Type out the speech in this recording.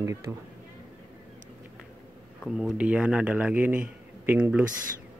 Gitu. Kemudian ada lagi nih Pink Blues.